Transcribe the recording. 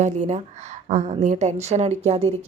അലീന, നീ ടെൻഷൻ അടിക്കാതിരിക്കുക.